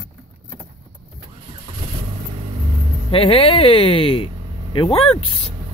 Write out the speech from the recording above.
Hey, hey! It works!